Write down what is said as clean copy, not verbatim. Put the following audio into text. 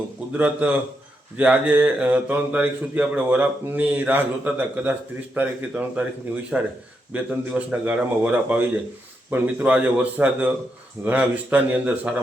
કુદરત જે આજે 3 તારીખ સુધી આપણે વરાપની રાહ જોતા હતા, કદાચ 30 તારીખથી 3 તારીખની વિચારે 2-3 દિવસના ગાળામાં વરાપ આવી જાય. પણ મિત્રો, આજે વરસાદ ઘણા વિસ્તારની અંદર સારા.